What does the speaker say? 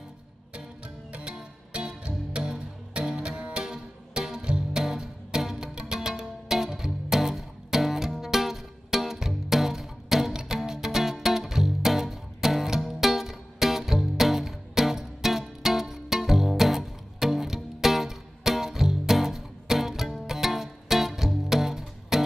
(no speech)